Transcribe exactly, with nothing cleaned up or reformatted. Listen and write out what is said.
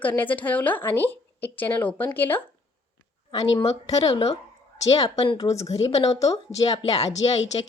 करण्याचं ठरवलं आणि एक चॅनल ओपन केलं आणि मग ठरवलं, जे आपण रोज घरी बनवतो, जे आपल्या आजी आईच्या.